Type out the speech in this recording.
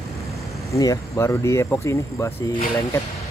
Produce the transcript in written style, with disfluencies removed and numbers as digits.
Ini ya, baru di epoxy ini, masih lengket.